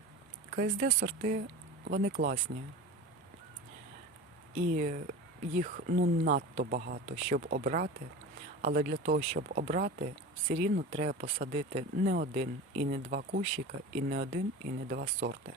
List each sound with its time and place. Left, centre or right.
0.5 s speech: right
4.8 s speech: right